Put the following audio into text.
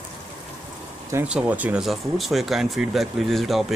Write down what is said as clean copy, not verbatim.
Thanks for watching Raza Foods. For your kind feedback, please visit our page.